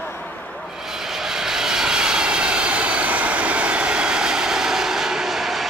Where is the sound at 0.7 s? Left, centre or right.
Centre.